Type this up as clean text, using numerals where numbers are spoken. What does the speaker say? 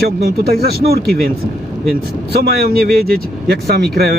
Ciągną tutaj za sznurki, więc co mają nie wiedzieć, jak sami